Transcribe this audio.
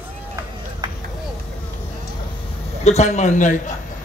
Look on man like.